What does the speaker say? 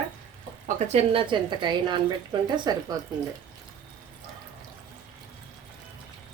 ఒక చిన్న చింతకాయ నానబెట్టుకుంటే సరిపోతుంది.